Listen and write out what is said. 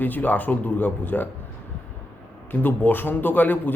ছিল আসল দুর্গা পূজা, কিন্তু বসন্তকালে পূজা।